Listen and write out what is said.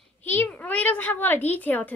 He really doesn't have a lot of detail to